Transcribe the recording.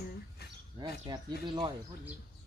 นะ 80 หรือ 100 พอดี